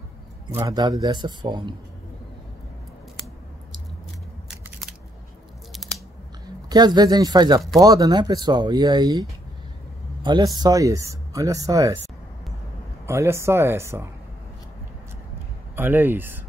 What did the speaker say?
Guardada dessa forma. Porque às vezes a gente faz a poda, né, pessoal? E aí, olha só isso. Olha só essa. Olha só essa, ó. Olha isso.